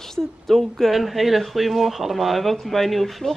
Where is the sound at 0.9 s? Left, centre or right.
Centre.